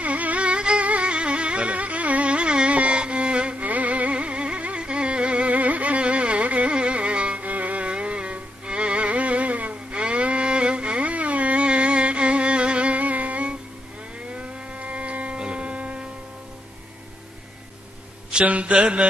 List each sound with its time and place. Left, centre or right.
0.0 s music: right
0.8 s carnatic music: right
4.1 s music: right
7.9 s music: right
18.5 s mantra: right